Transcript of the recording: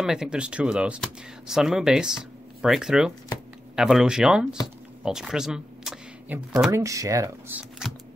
I think there's two of those. Sun and Moon Base, Breakthrough, Evolutions, Ultra Prism, and Burning Shadows.